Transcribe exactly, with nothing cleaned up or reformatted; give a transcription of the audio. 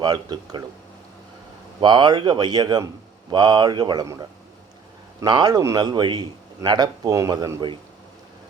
வாழ்த்துக்களும். வாழ்க வையகம், வாழ்க வளமுடன். நாளும் நல்வழி, நடப்போம் அதன் வழி.